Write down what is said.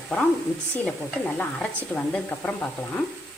அப்புறம் மிக்சியில் போட்டு நல்லா அரைச்சிட்டு வந்ததுக்கப்புறம் பார்க்கலாம்.